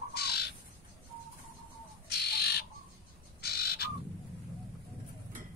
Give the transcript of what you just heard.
(no speech)